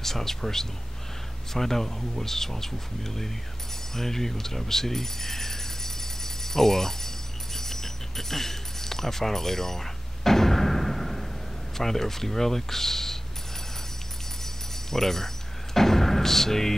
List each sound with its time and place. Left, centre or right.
0.0 s speech: centre
7.5 s keys jangling: centre
11.7 s speech: centre
14.4 s a sound: centre